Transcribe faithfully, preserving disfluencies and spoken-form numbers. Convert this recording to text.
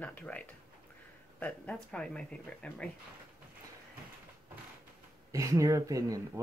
Not to write. But that's probably my favorite memory. In your opinion,